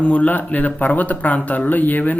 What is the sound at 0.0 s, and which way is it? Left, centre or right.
Speech, left.